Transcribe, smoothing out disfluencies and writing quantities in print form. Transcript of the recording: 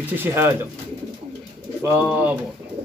حتى شي حاجة فابور.